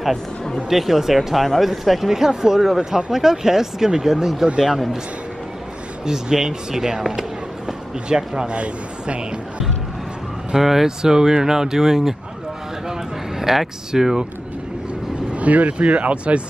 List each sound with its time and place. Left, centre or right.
0.7 s speech: centre
6.0 s speech: centre
7.1 s a sound: centre
8.5 s speech: right
10.5 s speech: centre
13.4 s speech: centre
15.3 s speech: right